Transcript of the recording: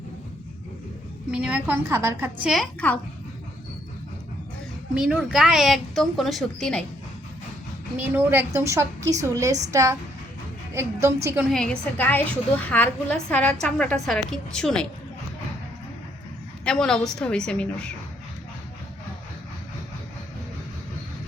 মিনু এখন খাবার খাচ্ছে, খাও। মিনুর গায়ে একদম কোনো শক্তি নাই। মিনুর একদম সব কিছু লেজটা একদম চিকন হয়ে গেছে, গায়ে শুধু হাড়গুলা ছাড়া চামড়াটা ছাড়া কিচ্ছু নাই, এমন অবস্থা হয়েছে মিনুর।